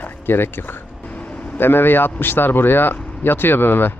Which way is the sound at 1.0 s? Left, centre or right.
Left.